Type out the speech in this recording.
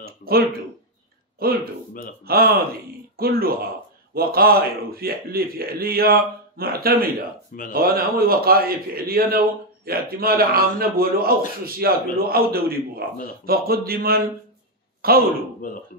قلت هذه كلها وقائع فعلية محتملة. ئەوانە هەمووی وقائع فعلية و احتمال عام نەبووە لۆ ئەو خصوصیات لۆ ئەو دەوری بووە. فقدم القول.